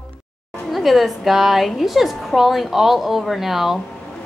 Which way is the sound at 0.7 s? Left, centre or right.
Centre.